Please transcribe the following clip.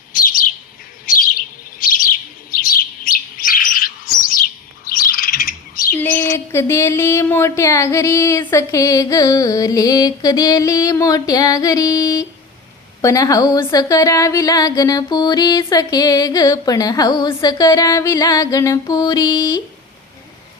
लेक दिली मोठ्या घरी सखे ग, लेक दिली मोठ्या घरी, पण हौस करावी लागन पुरी सखे ग, पण हौस करावी लागन पुरी.